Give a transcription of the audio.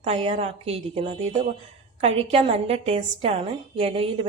തയ്യാറാക്കിയിരിക്കുന്നത്. ഇത് കഴിക്കാൻ നല്ല ടേസ്റ്റാണ്. ഇലയിൽ.